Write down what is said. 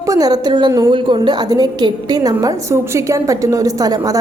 നിറത്തിലുള്ള നൂൽ കൊണ്ട് അതിനെ കെട്ടി നമ്മൾ സൂക്ഷിക്കാൻ പറ്റുന്ന ഒരു സ്ഥലം.